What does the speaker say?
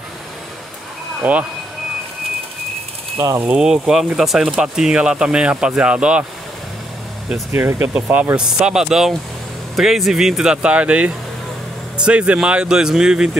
Ó. Tá louco, ó que tá saindo Ipatinga lá também, rapaziada, ó. Pesqueiro Recanto Favor, sabadão, 3h20 da tarde aí, 6 de maio de 2023.